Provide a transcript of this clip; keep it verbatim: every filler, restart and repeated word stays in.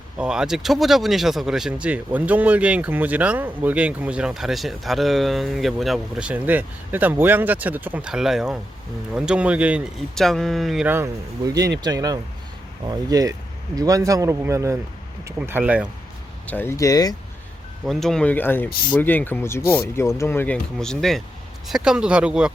어, 아직 초보자분이셔서 그러신지 원종 몰개인 근무지랑 몰개인 근무지랑 다르시, 다른 게 뭐냐고 그러시는데, 일단 모양 자체도 조금 달라요. 음, 원종 몰개인 입장이랑 몰개인 입장이랑 어, 이게 육안상으로 보면은 조금 달라요. 자, 이게 원종 몰개 아니 몰개인 근무지고 이게 원종 몰개인 근무지인데 색감도 다르고.